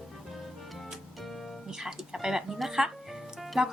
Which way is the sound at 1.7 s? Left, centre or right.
Right.